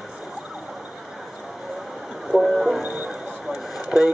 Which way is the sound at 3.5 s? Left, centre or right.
Centre.